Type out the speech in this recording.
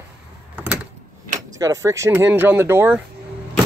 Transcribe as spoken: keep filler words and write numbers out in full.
It's got a friction hinge on the door.